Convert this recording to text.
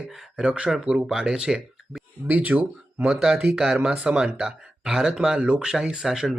રક્ષણ પૂરું પાડે છે. બીજું, મતાધિકારમાં સમાનતા. ભારતમાં લોકશાહી શાસન.